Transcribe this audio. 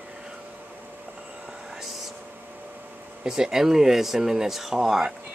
It's an aneurysm in his heart.